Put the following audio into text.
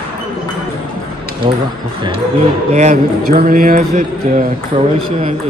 Oh, okay. They have Germany has it, Croatia.